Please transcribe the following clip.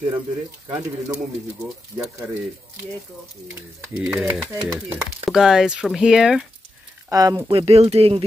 Iterambere kandi biri no mu mihigo y'akarere. Yego. Yes. Guys, from here, we're building.